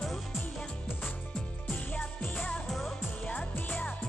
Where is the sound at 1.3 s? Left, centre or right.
Left.